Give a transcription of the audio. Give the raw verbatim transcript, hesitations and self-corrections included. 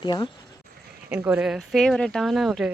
எனக்கு ஒரு ஃபேவரட்டான ஒரு.